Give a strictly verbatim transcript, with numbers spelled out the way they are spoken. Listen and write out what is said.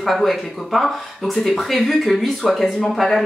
Travaux avec les copains, donc c'était prévu que lui soit quasiment pas là.